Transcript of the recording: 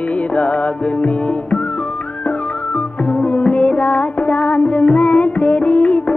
रागनी। तू मेरा चांद मैं तेरी।